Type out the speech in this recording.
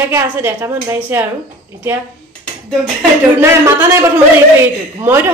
আছে, 1:30মান বাজিছে আৰু এতিয়া নাই মাতা নাই প্ৰথমতে এইটোক মইতো।